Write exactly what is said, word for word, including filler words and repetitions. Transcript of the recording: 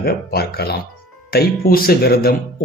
பார்க்கலாம். தைப்பூச விரதம்.